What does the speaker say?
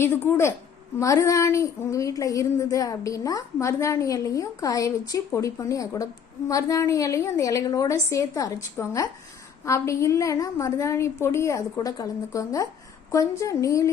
இது கூட மருதாணி உங்கள் வீட்டில் இருந்தது அப்படின்னா மருதாணி இலையும் காய வச்சு பொடி பண்ணி அது கூட மருதாணி இலையும் அந்த இலைகளோடு சேர்த்து அரைச்சிக்கோங்க. அப்படி இல்லைன்னா மருதாணி பொடி அது கூட கலந்துக்கோங்க. கொஞ்சம் நீலி.